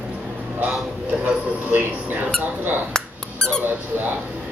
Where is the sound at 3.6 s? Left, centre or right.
Right.